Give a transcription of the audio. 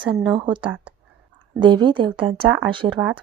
प्रसन्न होतात. देवी देवतांचा आशीर्वाद.